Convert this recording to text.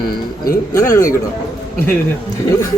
നീ ഞാൻ കല്യാണം കഴിക്കട്ടോ.